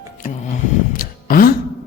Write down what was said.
ఆ?